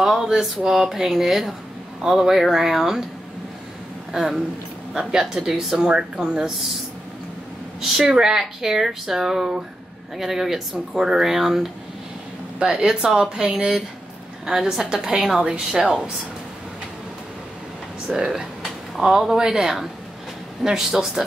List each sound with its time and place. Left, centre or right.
0.0 s speech: centre
4.1 s speech: centre
7.8 s speech: centre
18.0 s speech: centre